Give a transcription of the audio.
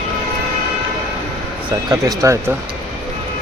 ಸಖತ್ ಇಷ್ಟ ಆಯಿತು.